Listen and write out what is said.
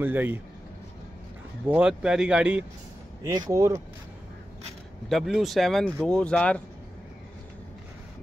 मिल जाएगी। बहुत प्यारी गाड़ी। एक और W7 2000।